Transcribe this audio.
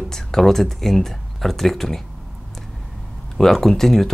Carotid endarterectomy. We are continue.